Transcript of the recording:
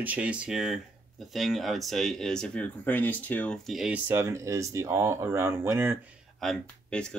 Chase here. The thing I would say is if you're comparing these two, the A7 is the all-around winner. I'm basically